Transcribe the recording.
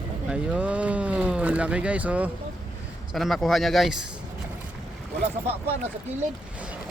Ayun, laki guys oh. Sana makuha niya guys. Wala sa baba, nasa kilid.